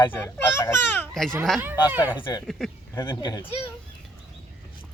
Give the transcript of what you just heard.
খাইছে, পাঁচটা খাইছে। খাইছে না? পাঁচটা খাইছে সেদিনকে।